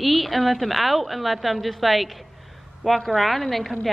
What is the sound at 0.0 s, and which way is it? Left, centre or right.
A woman's voice, centre.